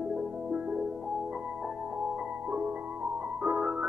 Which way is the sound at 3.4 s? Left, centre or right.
Centre.